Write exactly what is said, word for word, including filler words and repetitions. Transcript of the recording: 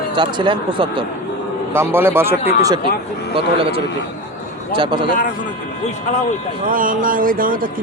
চাচ্ছিলেন পঁচাত্তর, দাম বলে বাষট্টি তেষট্টি। কত হলে বেচা বিক্রি? চার পাঁচ হাজার। না, ওই দামে তো।